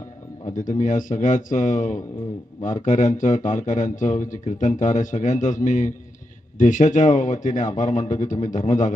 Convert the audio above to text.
आधी तर मी या सगळ्याच वारकऱ्यांचं, टाळकऱ्यांचं, जे कीर्तनकार आहे, सगळ्यांचाच मी देशाच्या वतीने आभार मानतो की तुम्ही धर्मजागरण.